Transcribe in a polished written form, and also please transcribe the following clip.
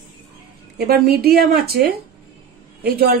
এবার মিডিয়াম আছে এই জল।